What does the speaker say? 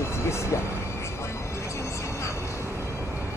自己私人。